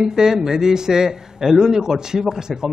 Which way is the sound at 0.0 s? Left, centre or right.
Centre.